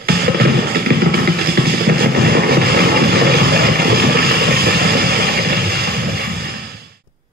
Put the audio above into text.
(no speech)